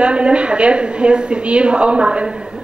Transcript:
ده من الحاجات اللي هي ال severe أو مع.